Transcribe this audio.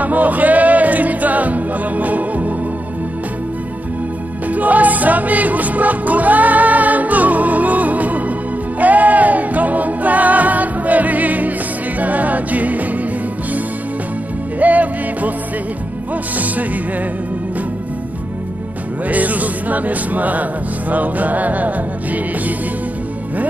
Morrer de tanto amor. Dois amigos procurando encontrar felicidade. Eu e você, você e eu, presos na mesma saudade.